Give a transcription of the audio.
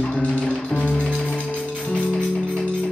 (no speech)